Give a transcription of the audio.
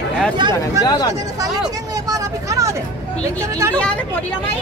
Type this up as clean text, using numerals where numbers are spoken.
ලෑස්තිලා නෑ උයා ගන්න. සල්ලි ටිකෙන් මේ පාර අපි කනවා දැන්. ඉන්දියාවේ පොඩි ළමයි.